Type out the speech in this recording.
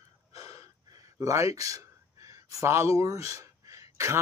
Likes, followers,